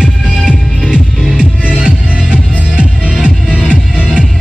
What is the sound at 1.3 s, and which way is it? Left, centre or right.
Music, right.